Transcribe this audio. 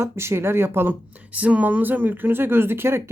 Bir şeyler yapalım. Sizin malınıza mülkünüze göz dikerek.